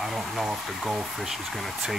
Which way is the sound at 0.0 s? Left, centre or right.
Centre.